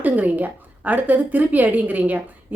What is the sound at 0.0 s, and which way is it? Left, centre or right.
A woman's voice, right.